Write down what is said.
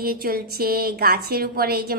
চলছে গাছের উপরে এই যে।